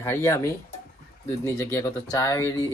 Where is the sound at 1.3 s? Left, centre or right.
Centre.